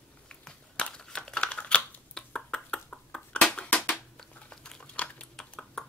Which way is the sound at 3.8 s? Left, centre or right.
Centre.